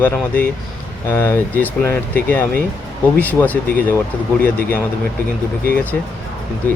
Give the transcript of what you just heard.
এবার আমাদের যে এসপ্ল্যানেড থেকে আমি কবি সুভাষের দিকে যাবো, অর্থাৎ গড়িয়ার দিকে। আমাদের মেট্রো কিন্তু ঢুকে গেছে, কিন্তু।